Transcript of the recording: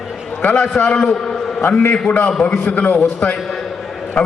కళాశాలలు అన్నీ కూడా భవిష్యత్తులో వస్తాయి.